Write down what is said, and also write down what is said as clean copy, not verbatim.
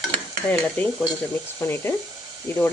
இப்போ எல்லாத்தையும் கொஞ்சம் மிக்ஸ் பண்ணிவிட்டு இதோட.